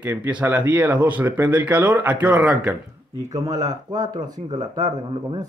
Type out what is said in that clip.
Que empieza a las 10, a las 12, depende del calor. ¿A qué hora arrancan? Y como a las 4 o 5 de la tarde cuando comienza.